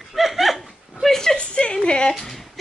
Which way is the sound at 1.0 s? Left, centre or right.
Centre.